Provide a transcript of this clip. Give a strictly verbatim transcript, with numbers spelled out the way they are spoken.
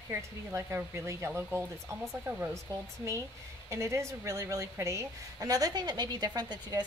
Appear to be like a really yellow gold. It's almost like a rose gold to me, and it is really, really pretty. Another thing that may be different that you guys